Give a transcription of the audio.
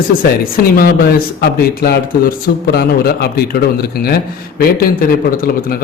சரி, cinema bus அப்டேட்டில் அடுத்தது ஒரு சூப்பரான ஒரு அப்டேட்டோட வந்திருக்குங்க. வேட்டையன் திரைப்படத்தில் பார்த்தீங்கன்னா.